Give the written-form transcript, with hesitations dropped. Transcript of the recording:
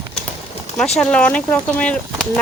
মাশাআল্লাহ অনেক রকমের।